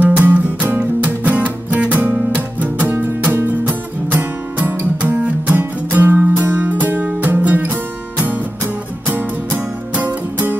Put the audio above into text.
(no speech)